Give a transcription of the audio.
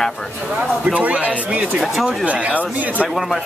Rapper. No way. Asked me to take I told you that. That was like one of my.